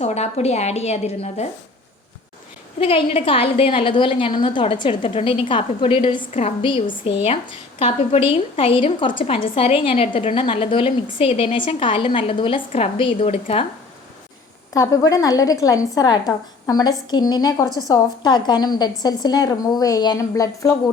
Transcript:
സോഡാപ്പൊടി add ചെയ്യാതിരുന്നത്. ഇത് കഴിഞ്ഞിട്ട് കാലിതേ നല്ലതുപോലെ ഞാനൊന്ന് തുടച്ചെടുത്തിട്ടുണ്ട്. ഇനി കാപ്പിപ്പൊടിയുടെ ഒരു സ്ക്രബ് യൂസ് ചെയ്യാം. കാപ്പിപ്പൊടിയും തൈരും കുറച്ച് പഞ്ചസാരയും ഞാൻ എടുത്തിട്ടുണ്ട്. നല്ലതുപോലെ മിക്സ് ചെയ്തതിന് ശേഷം കാലിൽ നല്ലതുപോലെ സ്ക്രബ് ചെയ്ത് കൊടുക്കാം. കാപ്പിപ്പൊടി നല്ലൊരു ക്ലെൻസറാട്ടോ. നമ്മുടെ സ്കിന്നിനെ കുറച്ച് സോഫ്റ്റ് ആക്കാനും ഡെഡ് സെൽസിനെ റിമൂവ് ചെയ്യാനും ബ്ലഡ് ഫ്ലോ.